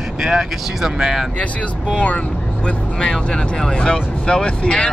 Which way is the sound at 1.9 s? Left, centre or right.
Left.